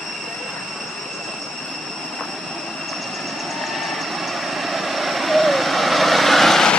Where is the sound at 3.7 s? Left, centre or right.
Centre.